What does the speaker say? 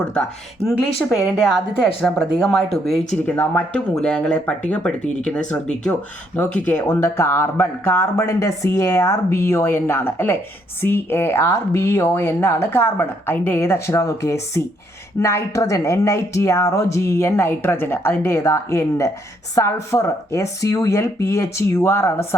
കൊടുത്ത ഇംഗ്ലീഷ് പേരിന്റെ ആദ്യത്തെ അക്ഷരം പ്രതീകമായിട്ട് ഉപയോഗിച്ചിരിക്കുന്ന മറ്റു മൂലകങ്ങളെ പട്ടികപ്പെടുത്തിയിരിക്കുന്നത് ശ്രദ്ധിക്കൂ. നോക്കിക്കേ, ഒന്ന് കാർബൺ. കാർബണിന്റെ CARBON ആണ് അല്ലേ? CARBON ആണ് കാർബൺ. അതിന്റെ ഏത് അക്ഷരം നോക്കിയേ? C. Nitrogen, NITROGEN, nitrogen, അതിന്റെ ഏതാ? N. Sulphur, SULPHUR ആണ്.